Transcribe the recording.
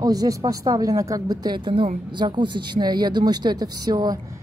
О, здесь поставлено как бы это, ну, закусочное. Я думаю, что это все.